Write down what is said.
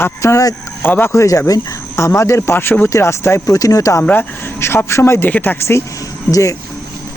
আপনারা অবাক হয়ে যাবেন, আমাদের পার্শ্ববর্তী রাস্তায় প্রতিনিয়ত আমরা সবসময় দেখে থাকছি যে।